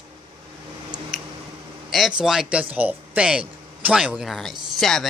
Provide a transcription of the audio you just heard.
It's like this whole thing, 24/7.